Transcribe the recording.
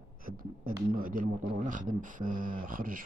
هاد النوع ديال الموتورولا خدم في خرج.